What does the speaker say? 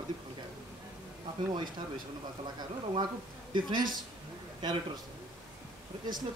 प्रदीप खड्का आफै उहाँ स्टार भइसक्नु भएको कलाकार हो र उहाँको डिफ्रेन्स क्यारेक्टर छ र यसले।